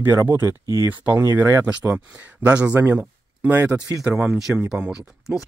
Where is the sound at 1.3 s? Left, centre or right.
Right.